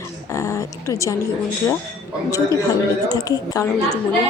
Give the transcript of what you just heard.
একটু জানিও বন্ধুরা, যদি ভালো লেগে থাকে, কারো যদি মনে।